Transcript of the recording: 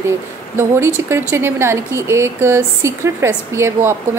Lahori chicken चने बनाने की एक सीक्रेट रेसिपी है, वो आपको मैं।